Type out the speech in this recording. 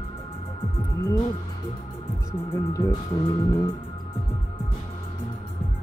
No, it's not going to do it for me tonight.